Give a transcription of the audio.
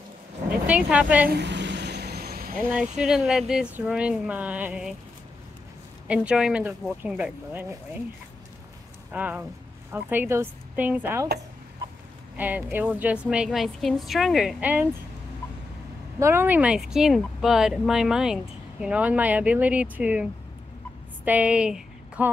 These things happen, and I shouldn't let this ruin my enjoyment of walking barefoot anyway. I'll take those things out and it will just make my skin stronger, and not only my skin but my mind, and my ability to stay calm.